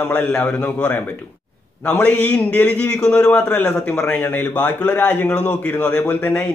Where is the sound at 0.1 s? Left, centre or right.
Centre.